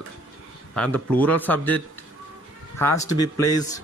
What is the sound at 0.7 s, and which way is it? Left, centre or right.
Speech, centre.